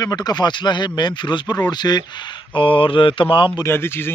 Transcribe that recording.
Kilometre का फासला है मेन फिरोज़पुर रोड से और तमाम बुनियादी चीज़ें।